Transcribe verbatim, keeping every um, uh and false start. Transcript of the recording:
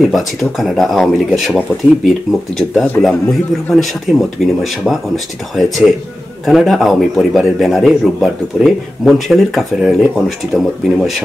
নির্বাচিত কানাডা আওয়ামী লীগের সভাপতি বীর মুক্তিযোদ্ধা গোলাম মুহিবুর রহমানের সাথে মতবিনিময় সভা অনুষ্ঠিত হয়েছে। কানাডা আওয়ামী পরিবারের ব্যানারে রোববার দুপুরে মন্ট্রিয়ালের কাফে রয়্যালে অনুষ্ঠিত মতবিনিময়।